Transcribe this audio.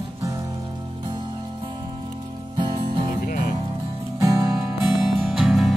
Ale gra.